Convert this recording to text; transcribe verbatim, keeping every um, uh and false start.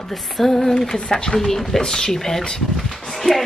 The sun, because it's actually a bit stupid.